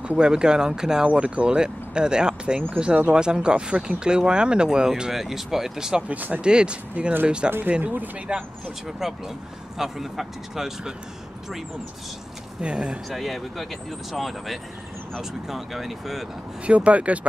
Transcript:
Where we're going on canal, what do you call it, the app thing, because otherwise I haven't got a freaking clue where I am in the world. You spotted the stoppage. I did. You're going to lose that pin. It wouldn't be that much of a problem, apart from the fact it's closed for 3 months. Yeah. So yeah, we've got to get the other side of it, else we can't go any further. If your boat goes back